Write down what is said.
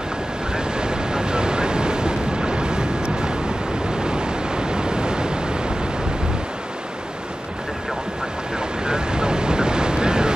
F45 F45.